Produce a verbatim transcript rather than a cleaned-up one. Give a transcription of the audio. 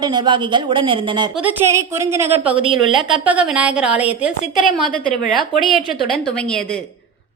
நிர்வாகிகள் உடனிருந்தனர். புதுச்சேரி குறிஞ்சிநகர் பகுதியில் உள்ள கற்பக விநாயகர் ஆலயத்தில் சித்திரை மாத திருவிழா கொடியேற்றத்துடன் துவங்கியது.